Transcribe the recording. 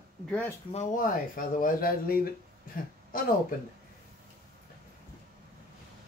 Addressed to my wife, otherwise I'd leave it unopened.